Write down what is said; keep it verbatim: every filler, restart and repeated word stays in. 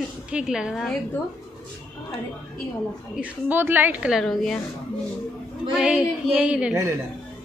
ठीक लग रहा। एक दो, अरे ये वाला। इस बहुत लाइट कलर हो गया। यही यही ले। ले ले।